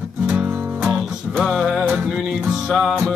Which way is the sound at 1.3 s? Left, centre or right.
Centre.